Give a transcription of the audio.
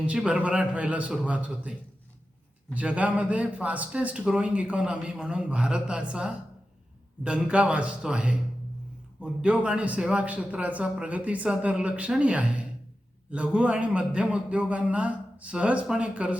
यांची भरभराट व्हायला सुरुवात होते. जगामध्ये fastest growing economy म्हणून भारताचा डंका वाजतो आहे. उद्योग आणि सेवा क्षेत्राचा प्रगतीचा दर लक्षणीय आहे. लघु आणि मध्यम उद्योगांना सहजपणे कर्ज.